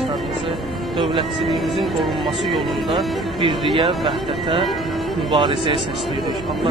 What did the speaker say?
Dövlətçiliyimizin qorunması yolunda birliyə, vəhdətə, mübarizəyə səsləyirik. Allah.